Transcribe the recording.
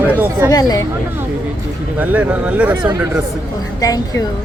സുഖല്ലേ? നല്ല നല്ല രസമുണ്ട് dress. Thank you.